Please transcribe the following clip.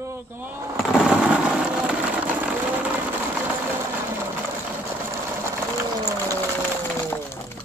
Come on.